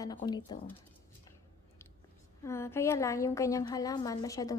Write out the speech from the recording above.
Ako nito. Kaya lang, yung kanyang halaman masyadong